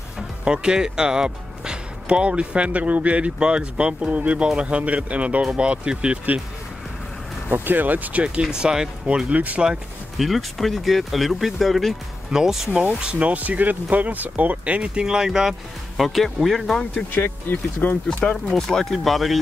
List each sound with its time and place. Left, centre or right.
0.5 s speech: centre
7.5 s speech: right
8.4 s speech: centre
9.3 s speech: right
10.1 s speech: centre
13.0 s speech: right
14.8 s speech: centre
16.0 s speech: centre
16.9 s speech: left
18.0 s speech: centre